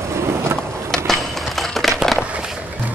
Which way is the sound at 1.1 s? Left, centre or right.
Centre.